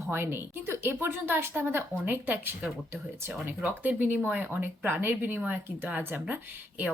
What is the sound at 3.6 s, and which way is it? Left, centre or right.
A woman's voice, right.